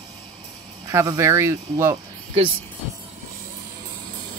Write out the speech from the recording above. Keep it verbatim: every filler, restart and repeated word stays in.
Have a very low, because.